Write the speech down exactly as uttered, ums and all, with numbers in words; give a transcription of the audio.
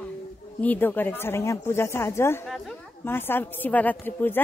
निदो गरेको छ र यहाँ पूजा छ आज महाशिवरात्रि पूजा।